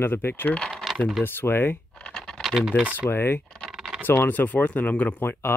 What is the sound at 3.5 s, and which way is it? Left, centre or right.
Typing, centre.